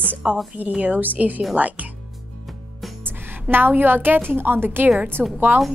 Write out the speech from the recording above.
Or videos if you like. Now you are getting on the gear to wow.